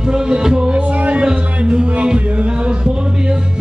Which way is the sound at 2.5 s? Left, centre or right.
Right.